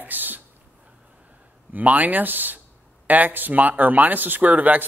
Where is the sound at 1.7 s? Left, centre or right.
Right.